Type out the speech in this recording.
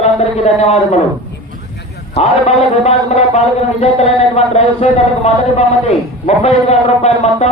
అందరికీ ధన్యవాదములు. ఆరు బళ్ళ విభాగంలో పాల్గొన్న విజేతలైనటువంటి రైతు సోదరులకు మొదటి బహుమతి 35,000 రూపాయలు మొత్తం.